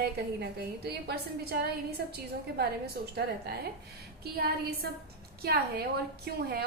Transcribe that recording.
कहीं ना कहीं। तो ये पर्सन बेचारा इन्हीं सब चीज़ों के बारे में सोचता रहता है कि यार ये सब क्या है और क्यों है।